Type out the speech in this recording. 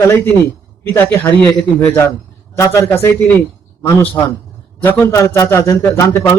তিনি পিতাকে হারিয়ে এতিম হয়ে যান। চাচার কাছেই তিনি মানুষ হন। যখন তার চাচা জানতে পারলেন।